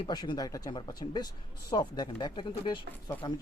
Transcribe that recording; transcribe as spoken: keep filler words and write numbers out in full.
পাশে কিন্তু আরেকটা চেম্বার পাচ্ছেন, বেশ সফট। দেখেন ব্যাগটা কিন্তু বেশ সফট। আমি।